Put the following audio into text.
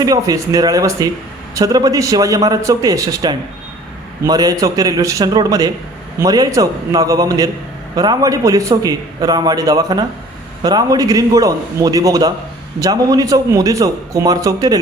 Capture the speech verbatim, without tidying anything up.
बी office, निराळे वस्ती, छत्रपती शिवाजी महाराज चौक ते S T stand, मरीआई चौक ते रेल्वे स्टेशन रोडमध्ये मरीआई चौक, नागोबा मंदिर, रामवाडी पोलीस चौकी, रामवाडी दवाखाना, रामवाडी ग्रीन गोडाऊन, मोदी बोगदा, जांबमुनी चौक, मोदी चौक, कुमार चौक ते रेल्वे.